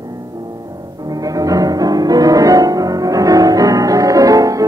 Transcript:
(no speech)